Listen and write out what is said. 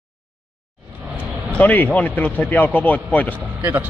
No niin, onnittelut heti alkoi voitosta. Kiitoksia.